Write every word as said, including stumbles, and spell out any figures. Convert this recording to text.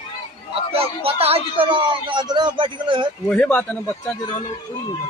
अब तो पता है कि तोरा अंदर बैठ गेलै है। वही बात है ना, बच्चा जे रहल।